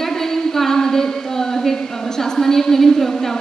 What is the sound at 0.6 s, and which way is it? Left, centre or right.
A woman's voice, centre.